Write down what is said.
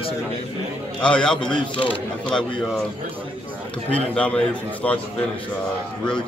Yeah, I believe so. I feel like we competed and dominated from start to finish. Really.